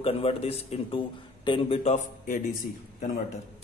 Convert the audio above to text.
Convert this into 10 bit of ADC converter.